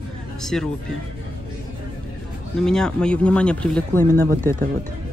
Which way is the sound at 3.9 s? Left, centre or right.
Right.